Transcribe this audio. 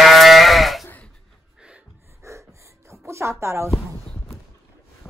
Don't push out that I was.